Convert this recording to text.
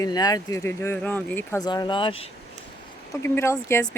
Günler diliyorum. İyi pazarlar. Bugün biraz gezmek.